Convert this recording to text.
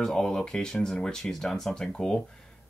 All the locations in which he's done something cool.